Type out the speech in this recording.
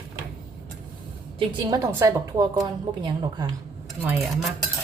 จริงๆมันต้องใส่บักทั่วก่อนบ่เป็นหยังดอกค่ะ หน่อยอะมัก